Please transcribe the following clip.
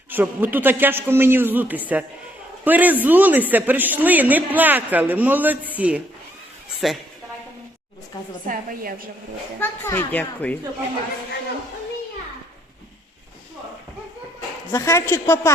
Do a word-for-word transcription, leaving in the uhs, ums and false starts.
Щоб, бо тут тяжко мені взутися. Перезулися, прийшли, не плакали, молодці. Все. Себе є вже в групі. Все, дякую. Захарчик, папа.